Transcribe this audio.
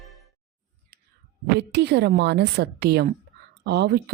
வெற்றிகரமான சத்தியம்.